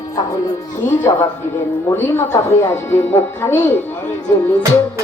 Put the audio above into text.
তাহলে কি জবাব দিবেন? মলিনতা হয়ে আসবে মুখখানি যে নিজের।